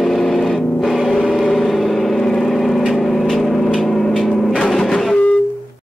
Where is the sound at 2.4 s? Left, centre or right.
Centre.